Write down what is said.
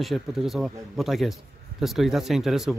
Się po tego słowa, bo tak jest. To jest kolidacja interesów.